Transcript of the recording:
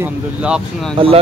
अल्हम्दुलिल्लाह, आप सुनाएं। अल्लाह।